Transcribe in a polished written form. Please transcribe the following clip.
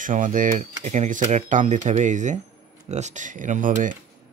আমাদের এখানে কিছু একটা টান দিতে হবে, এই যে জাস্ট এরকমভাবে।